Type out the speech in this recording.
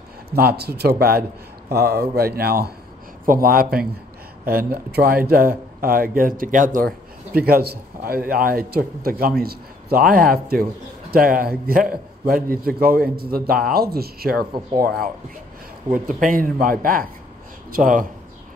Not so bad right now from laughing and trying to get it together because I took the gummies that I have to get ready to go into the dialysis chair for 4 hours with the pain in my back. So.